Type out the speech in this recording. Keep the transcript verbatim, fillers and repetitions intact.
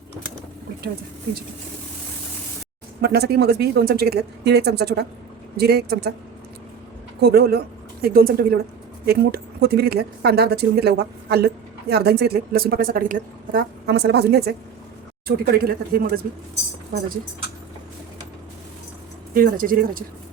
ठेवायचं तीन शिट्टी. मटणासाठी मगज बी दोन चमचे घेतलेत, तीळ एक चमचा छोटा, जिरे एक चमचा, खोबरं ओलं एक दोन चमचे होईल एवढं, एक मूठ कोथिंबीर घेतल्या, कांदा अर्धा चिरून घेतला उभा, आलं अर्धा इंच घेतले, लसूण पाकळ्या सात आठ घेतल्यात. आता हा मसाला भाजून घ्यायचा आहे. छोटी कढई ठेवल्या, त्यात हे मगज बी भाजायचे, तीळ घालायचे, जिरे घालायचे.